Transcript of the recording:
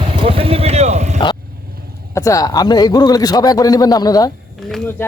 আচ্ছা, আপনি এই গরুগুলো কি সব একবারে নেবেন না আপনারা?